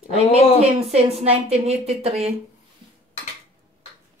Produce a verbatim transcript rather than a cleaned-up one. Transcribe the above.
I met him since nineteen eighty-three.